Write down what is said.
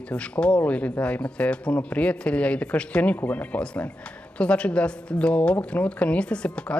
U školu ili da imate puno prijatelja i da kažete: "Ja nikoga ne poznajem." To znači da do ovog trenutka niste se pokazali.